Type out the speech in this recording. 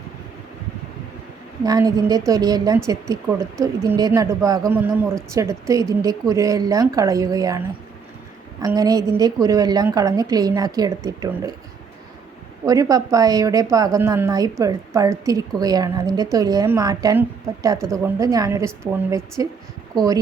ഞാനിതിന്റെ തൊലിയെല്ലാം ചെത്തിക്കൊടുത്തു. ഇതിന്റെ നടുഭാഗം ഒന്ന് മുറിച്ചെടുത്ത് ഇതിന്റെ കുരുവെല്ലാം കളയുകയാണ്. അങ്ങനെ ഇതിന്റെ കുരുവെല്ലാം കളഞ്ഞ് ക്ലീനാക്കി എടുത്തിട്ടുണ്ട്. ഒരു പപ്പായയുടെ പാകം നന്നായി പഴുത്തിരിക്കുകയാണ്. അതിന്റെ തൊലിയെ മാറ്റാൻ പറ്റാത്തത് കൊണ്ട് ഞാനൊരു സ്പൂൺ വെച്ച് കോരി.